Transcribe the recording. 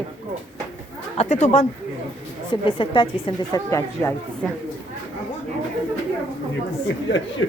А ти тубан 75-85 яйця.